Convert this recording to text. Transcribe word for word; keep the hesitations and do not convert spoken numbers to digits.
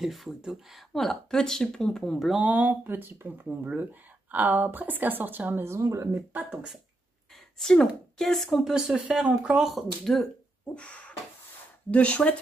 Les photos. Voilà, petit pompon blanc, petit pompon bleu, à, presque à sortir mes ongles, mais pas tant que ça. Sinon, qu'est-ce qu'on peut se faire encore de ouf, de chouette?